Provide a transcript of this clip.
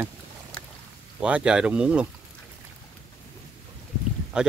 Quá trời rau muống luôn. Ở chỗ.